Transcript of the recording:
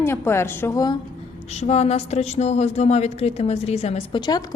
Першого шва настрочного з двома відкритими зрізами спочатку.